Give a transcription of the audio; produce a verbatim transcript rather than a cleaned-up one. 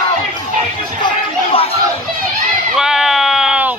Well.